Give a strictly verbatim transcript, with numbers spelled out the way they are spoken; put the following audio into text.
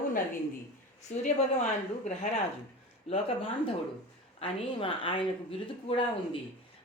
నవ్వింది. సూర్యభగవానుడు గ్రహరాజు, లోకబాంధవుడు అని ఆయనకు బిరుదు కూడా ఉంది.